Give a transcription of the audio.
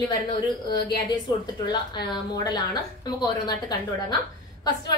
വരുന്ന ഒരു ഗ്യാദേഴ്സ് കൊടുത്തിട്ടുള്ള മോഡലാണ്. നമുക്ക് ഓരോന്നായിട്ട് കണ്ടു തുടങ്ങാം. ഫസ്റ്റ്.